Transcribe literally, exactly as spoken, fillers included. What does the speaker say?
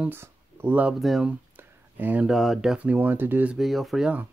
Love them, and uh, definitely wanted to do this video for y'all.